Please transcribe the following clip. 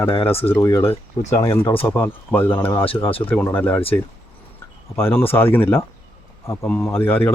Dialysis രോഗികൾ കുറിച്ചാണെങ്കിൽ endosulfan ബാധിതനാണ്. ആശുപത്രി കൊണ്ടുപോകണം എല്ലാ ആഴ്ചയിലും. അപ്പോൾ അതിനൊന്നും സാധിക്കുന്നില്ല. അപ്പം അധികാരികൾ.